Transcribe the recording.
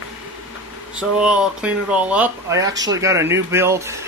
So I'll clean it all up. I actually got a new build.